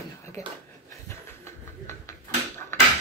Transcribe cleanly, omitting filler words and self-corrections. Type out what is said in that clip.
I get.